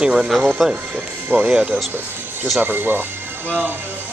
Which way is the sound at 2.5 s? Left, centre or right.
Right.